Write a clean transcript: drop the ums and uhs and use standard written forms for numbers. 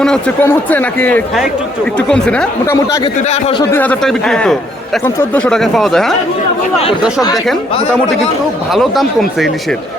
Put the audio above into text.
মনে হচ্ছে কম হচ্ছে নাকি একটু কমছে না? মোটামুটি আগে তো এটা 1800-2000 টাকা বিক্রি হতো, এখন 1400 টাকায় পাওয়া যায়। হ্যাঁ, তো দর্শক দেখেন মোটামুটি কিন্তু ভালো দাম কমছে ইলিশের।